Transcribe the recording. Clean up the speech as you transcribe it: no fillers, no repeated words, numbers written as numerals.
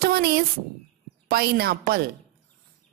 One is pineapple.